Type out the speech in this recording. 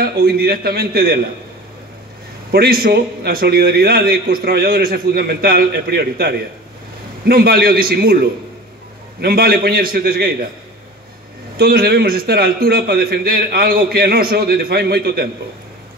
Ou indirectamente dela. Por iso, a solidaridade cos traballadores é fundamental e prioritaria. Non vale o disimulo, non vale poñerse de esgueira. Todos debemos estar á altura para defender algo que é noso desde fai moito tempo.